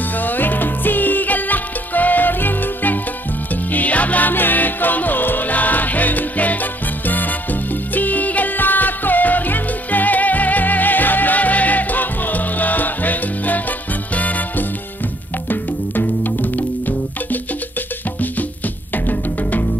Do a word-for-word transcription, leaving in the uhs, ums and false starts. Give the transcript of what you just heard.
Sigue la corriente y háblame como la gente. Sigue la corriente y háblame como la gente.